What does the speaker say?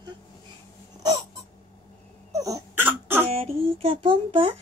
Daddy ka bomba.